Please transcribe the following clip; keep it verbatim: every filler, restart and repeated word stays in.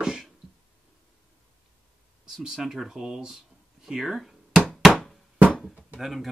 Some centered holes here. Then I'm gonna